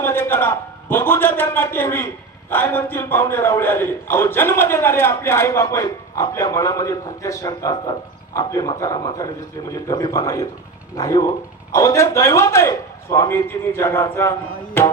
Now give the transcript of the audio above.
मध्ये करा, बघू द्या त्यांना टेहवी, काय म्हणतील पाहुणे रावळे आले. अहो, जन्म देणारे आपले आई बाप आहेत. आपल्या मनामध्ये भलत्याच शंका असतात. आपले म्हातारा म्हातारे दिसले म्हणजे कमीपणा येतो. नाही हो, अहो ते दैवत आहे. स्वामी तिन्ही जगाचा.